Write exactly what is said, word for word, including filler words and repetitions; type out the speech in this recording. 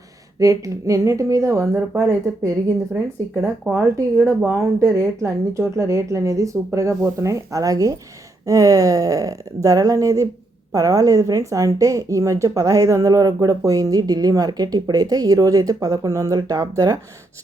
రేట్లు నిన్నటి మీద వంద రూపాయలు అయితే పెరిగింది ఫ్రెండ్స్. ఇక్కడ క్వాలిటీ కూడా బాగుంటే రేట్లు అన్ని చోట్ల రేట్లు అనేది సూపర్గా పోతున్నాయి. అలాగే ధరలు అనేది పర్వాలేదు ఫ్రెండ్స్. అంటే ఈ మధ్య పదహైదు వందల వరకు కూడా పోయింది ఢిల్లీ మార్కెట్. ఇప్పుడైతే ఈ రోజైతే పదకొండు వందలు టాప్ ధర.